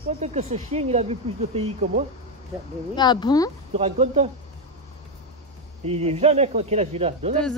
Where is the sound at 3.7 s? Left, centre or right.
Centre.